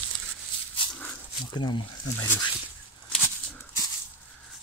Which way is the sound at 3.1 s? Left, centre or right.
Centre.